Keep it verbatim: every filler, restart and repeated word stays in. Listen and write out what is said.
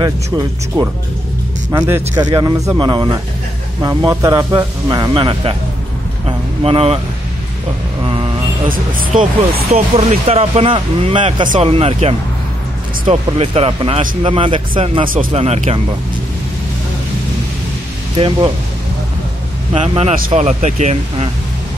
Chuqur. Manday chiqarganimizda mana uni mana bu tarafi mana manaqa. Mana stop stoperlik tarafini mana yoqqa solinar ekan. Stoperlik tarafini. Ana shunda mana qilsa nasoslanar ekan bu. Keyin bu mana shu holatda keyin.